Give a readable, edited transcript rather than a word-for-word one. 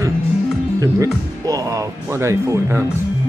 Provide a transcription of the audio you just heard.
Wow, one day, £40.